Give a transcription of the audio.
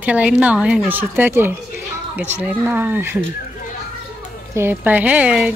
Thế lấy nó người chị ta chị người chị lấy nó chị phải hết.